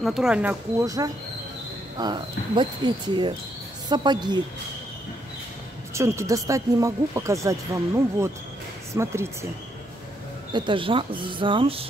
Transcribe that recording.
Натуральная кожа. Вот эти сапоги. Девчонки, достать не могу показать вам. Ну вот, смотрите. Это замш.